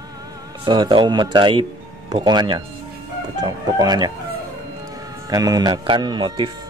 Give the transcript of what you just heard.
atau mecahi bokongannya dengan menggunakan motif.